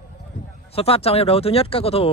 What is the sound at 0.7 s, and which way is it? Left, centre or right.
Speech, left.